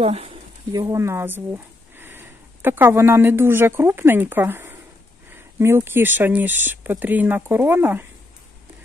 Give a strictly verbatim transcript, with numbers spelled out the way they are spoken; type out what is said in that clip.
Його назву. Така вона не дуже крупненька, мілкіша, ніж потрійна корона.